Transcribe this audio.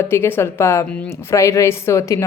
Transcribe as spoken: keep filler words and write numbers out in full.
ಹೊತ್ತಿಗೆ ಸ್ವಲ್ಪ fried rice ತಿನ್ನೋ.